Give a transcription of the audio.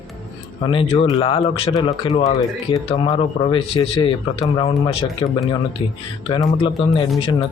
અને જો લાલ અક્ષરે લખેલું આવે કે તમારો પ્રવેશ જે છે એ પ્રથમ રાઉન્ડમાં શક્ય બન્યો નથી, તો એનો મતલબ તમને એડમિશન નથી.